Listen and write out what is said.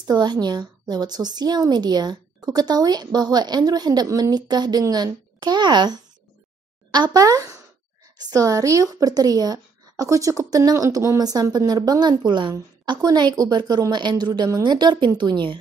Setelahnya, lewat sosial media, ku ketahui bahwa Andrew hendak menikah dengan Kath. Apa? Setelah riuh berteriak, aku cukup tenang untuk memesan penerbangan pulang. Aku naik Uber ke rumah Andrew dan mengedor pintunya.